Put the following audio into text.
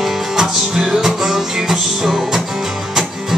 I still love you so.